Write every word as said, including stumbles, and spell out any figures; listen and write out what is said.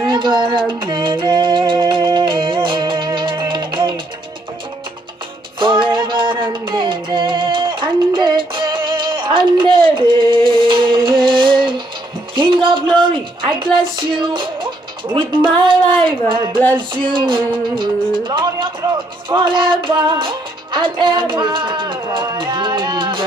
Forever and ever. Forever and ever. And ever, and ever. King of glory, I bless you. With my life, I bless you. Lord, your throne is Forever and ever.